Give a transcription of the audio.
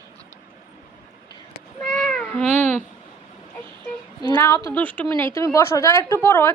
না, অত দুষ্টুমি নেই, তুমি বসো, যাও একটু পড়ো।